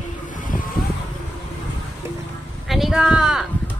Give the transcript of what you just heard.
อันนี้ก็